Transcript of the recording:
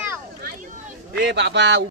ए बाबा.